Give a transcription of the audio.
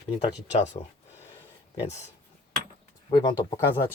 Żeby nie tracić czasu. Więc spróbuję Wam to pokazać.